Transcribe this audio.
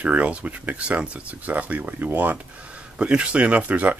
Materials, which makes sense. It's exactly what you want. But interestingly enough, there's